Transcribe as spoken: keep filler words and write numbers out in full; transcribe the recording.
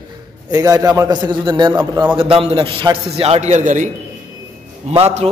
এই গাড়িটা আমার কাছ থেকে যদি নেন, আপনারা আমাকে দাম দেন একশো ষাট সিসি আরটিআর গাড়ি মাত্র।